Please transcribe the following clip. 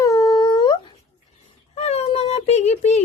Hello! Hello mga pigi-pigi.